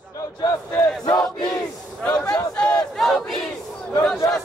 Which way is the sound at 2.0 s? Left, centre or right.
Centre.